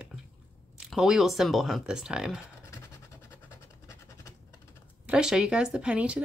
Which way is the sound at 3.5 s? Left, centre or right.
Left.